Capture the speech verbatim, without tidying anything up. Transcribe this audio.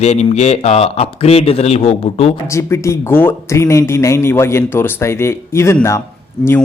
ನಿಮಗೆ ಅಪ್ಗ್ರೇಡ್ ಇದರಲ್ಲಿ ಹೋಗ್ಬಿಟ್ಟು G P T Go three ninety nine ಇವಾಗ ಏನು ತೋರಿಸ್ತಾ ಇದೆ, ಇದನ್ನ ನೀವು.